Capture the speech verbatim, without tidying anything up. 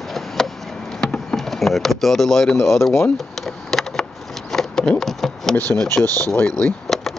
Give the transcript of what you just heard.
I put the other light in the other one. Nope, missing it just slightly.